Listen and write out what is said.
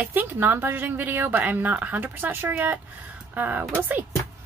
I think, non-budgeting video, but I'm not 100% sure yet. We'll see.